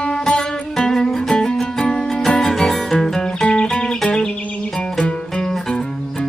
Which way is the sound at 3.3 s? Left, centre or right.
Left.